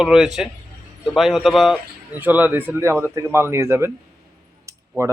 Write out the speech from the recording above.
রয়েছে। তো ভাই হয়তোবা ইনশাল্লাহ রিসেন্টলি আমাদের থেকে মাল নিয়ে যাবেন।